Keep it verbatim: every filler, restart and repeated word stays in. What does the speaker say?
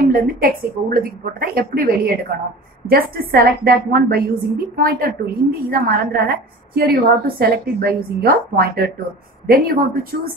இருந்து டெக்ஸ்ட் இப்போ உள்ளதுக்கு போட்டதை எப்படி வெளியே எடுக்கணும்? Just select that one by using the pointer tool. இங்க இதை மறந்துடாத. Here you have to select it by using your pointer tool. Then you have to choose.